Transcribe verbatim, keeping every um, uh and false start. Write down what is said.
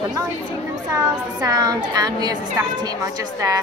The lighting themselves, the sound, and we as a staff team are just there.